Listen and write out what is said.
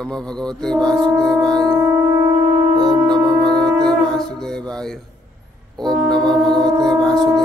ନମୋ ଭଗବତେ ବାସୁଦେବାୟ। ଓମ୍ ନମୋ ଭଗବତେ ବାସୁଦେବାୟ। ଓମ୍ ନମୋ ଭଗବତେ ବାସୁଦେବାୟ।